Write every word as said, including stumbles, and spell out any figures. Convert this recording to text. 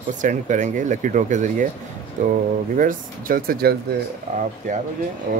को सेंड करेंगे lucky draw के ज़रिए। तो व्यूअर्स, जल्द से जल्द आप तैयार हो जाएँ और।